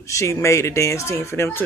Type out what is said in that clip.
She made a dance team for them too.